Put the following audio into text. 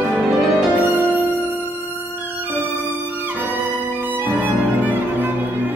(no speech)